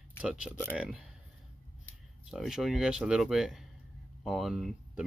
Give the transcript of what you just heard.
Touch at the end. So I'll be showing you guys a little bit on the